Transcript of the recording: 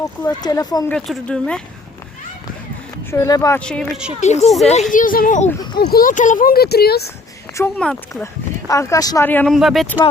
Okula telefon götürdüğüme. Şöyle bahçeyi bir çekeyim size. İlkokula gidiyoruz ama okula telefon götürüyoruz. Çok mantıklı. Arkadaşlar, yanımda Batman.